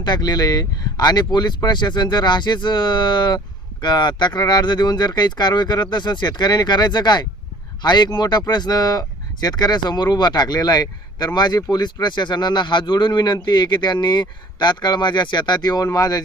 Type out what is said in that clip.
टाकलेलं आहे आणि पोलीस प्रशासन जर असेच तक्रार अर्ज देऊन जर काहीच कारवाई करत नसेल, शेतकऱ्यांनी करायचं काय? हा एक मोठा प्रश्न शेतकऱ्यासमोर उभा टाकलेला आहे. तर माझी पोलीस प्रशासनांना हात जोडून विनंती आहे की त्यांनी तात्काळ माझ्या शेतात येऊन माझ्या.